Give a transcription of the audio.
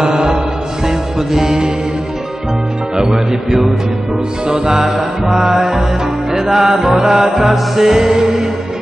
Symphony, a very beautiful sonata, my innamorata sei.